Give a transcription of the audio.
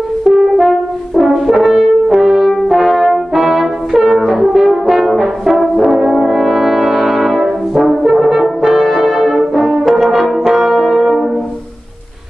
(no speech)